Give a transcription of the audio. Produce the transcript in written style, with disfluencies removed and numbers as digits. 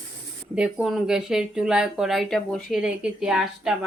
দেখুন, গ্যাসের চুলায় কড়াইটা বসিয়ে রেখেছি, আঁচটা।